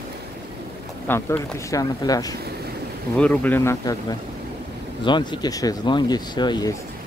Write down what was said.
Там тоже песчаный пляж. Вырублено как бы. Зонтики, шезлонги, все есть.